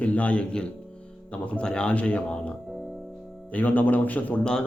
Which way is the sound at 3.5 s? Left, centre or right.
Left.